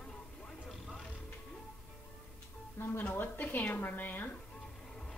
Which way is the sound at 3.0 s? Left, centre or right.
Left.